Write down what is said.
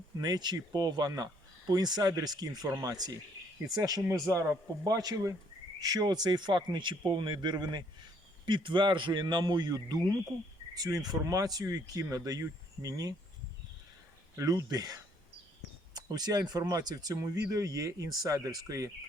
Не чіпована по інсайдерській інформації. І це, що ми зараз побачили, що цей факт нечіпованої деревини підтверджує, на мою думку, цю інформацію, яку надають мені люди. Уся інформація в цьому відео є інсайдерської.